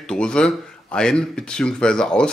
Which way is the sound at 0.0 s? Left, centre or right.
Centre.